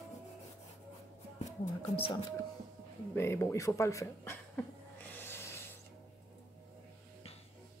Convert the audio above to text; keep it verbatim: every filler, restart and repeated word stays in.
Voilà, comme ça un peu. Mais bon, il faut pas le faire.